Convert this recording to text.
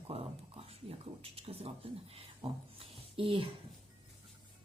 Я вам покажу, як ручечка зроблена. О. І